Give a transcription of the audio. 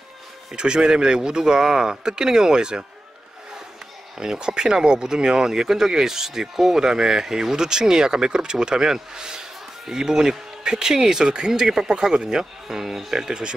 조심해야 됩니다. 이 우드가 뜯기는 경우가 있어요. 왜냐면 커피나 뭐가 묻으면 이게 끈적이가 있을 수도 있고, 그 다음에 이 우드층이 약간 매끄럽지 못하면 이 부분이 패킹이 있어서 굉장히 빡빡하거든요. 뺄 때 조심.